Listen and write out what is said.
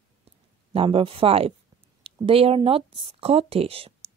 Number 5. They are not Scottish.